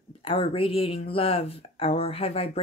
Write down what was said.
Our radiating love, our high vibration.